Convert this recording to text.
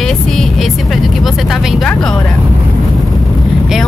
Esse prédio que você tá vendo agora. É